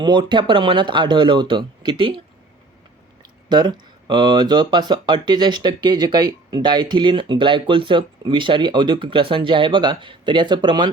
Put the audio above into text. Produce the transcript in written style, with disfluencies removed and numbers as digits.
मोठ्या प्रमाणात आढळलं होतं. किती? तर जवळपास 48% जे काही डायथिलिन ग्लायकोलचं विषारी औद्योगिक रसायन जे आहे बघा, तर याचं प्रमाण.